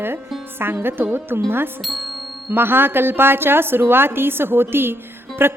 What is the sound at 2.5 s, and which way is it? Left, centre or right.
A woman's voice, right.